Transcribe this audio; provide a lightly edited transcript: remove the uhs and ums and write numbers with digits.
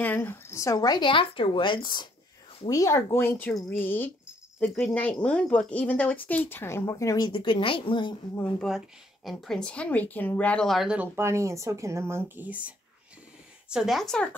And so right afterwards, we are going to read the Goodnight Moon book, even though it's daytime. We're going to read the Goodnight Moon book, and Prince Henry can rattle our little bunny, and so can the monkeys. So that's our